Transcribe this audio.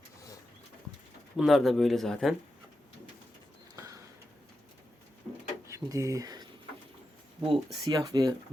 Bunlar da böyle zaten. Şimdi bu siyah ve